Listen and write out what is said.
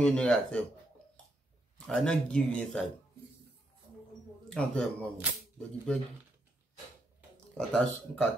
Naira sef. I no give you inside. Can't tell mommy. Beggy beggy. Kata.